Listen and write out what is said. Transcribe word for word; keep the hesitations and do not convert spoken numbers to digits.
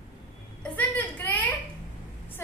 Isn't it great?